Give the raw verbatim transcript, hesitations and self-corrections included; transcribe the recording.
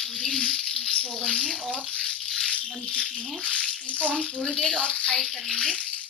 पूरी मिक्स हो गई हैं और बन चुकी हैं। इनको हम थोड़ी देर और फ्राई करेंगे।